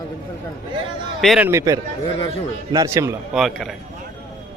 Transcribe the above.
పేరండి, మీ పేరు? Narasimhulu. Okay, right.